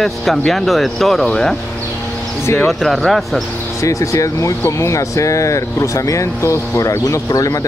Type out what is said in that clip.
Es cambiando de toro, ¿verdad? Sí. De otras razas. Sí, es muy común hacer cruzamientos por algunos problemas de